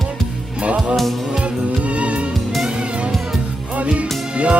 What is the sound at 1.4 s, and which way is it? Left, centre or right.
Music, right.